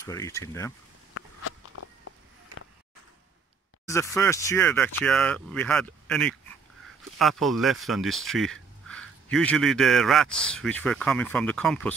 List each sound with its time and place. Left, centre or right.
0.0 s speech: centre
1.1 s a sound: left
3.8 s a man's voice: centre